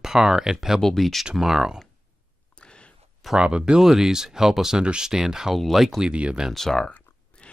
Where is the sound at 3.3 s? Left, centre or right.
Right.